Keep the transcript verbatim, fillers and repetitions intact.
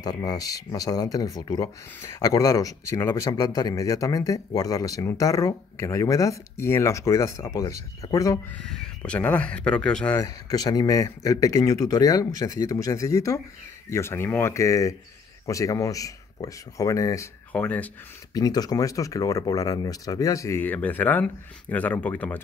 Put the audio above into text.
Más, más adelante en el futuro. Acordaros, si no la vais a plantar inmediatamente, guardarlas en un tarro, que no haya humedad y en la oscuridad a poder ser, ¿de acuerdo? Pues nada, espero que os, que os anime el pequeño tutorial, muy sencillito, muy sencillito, y os animo a que consigamos pues jóvenes, jóvenes pinitos como estos que luego repoblarán nuestras vías y embellecerán y nos darán un poquito más de